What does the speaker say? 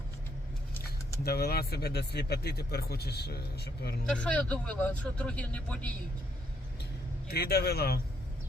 Довела себе до сліпоти, тепер хочеш, щоб вернули. Та що я довела, що другі не боліють? Ти довела.